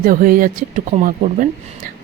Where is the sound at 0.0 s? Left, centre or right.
Right.